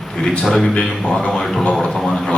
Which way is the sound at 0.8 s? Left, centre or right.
Left.